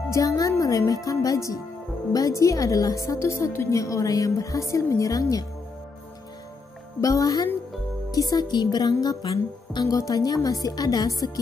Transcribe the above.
Jangan meremehkan Baji. Baji adalah satu-satunya orang yang berhasil menyerangnya. Bawahan Kisaki beranggapan anggotanya masih ada